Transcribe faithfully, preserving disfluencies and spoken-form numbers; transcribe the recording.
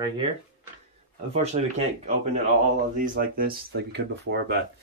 Right here. Unfortunately, we can't open it all of these like this like we could before, but.